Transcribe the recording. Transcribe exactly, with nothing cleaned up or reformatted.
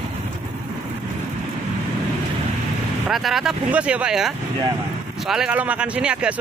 Rata-rata bungkus ya Pak ya? Iya, Mas. Soalnya kalau makan sini agak